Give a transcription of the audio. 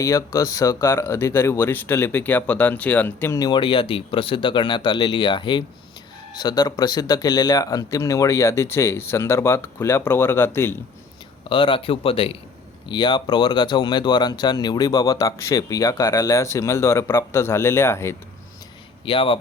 सहाय्यक सहकार अधिकारी वरिष्ठ लिपिक या पदांची अंतिम निवड यादी प्रसिद्ध करण्यात आलेली आहे. सदर प्रसिद्ध केलेल्या अंतिम निवड यादीचे संदर्भात खुल्या प्रवर्गातील अराखीव पदे या प्रवर्गाच्या उमेदवारांच्या निवडीबाबत आक्षेप या कार्यालयास ईमेलद्वारे प्राप्त झालेले आहेत. याबाबत.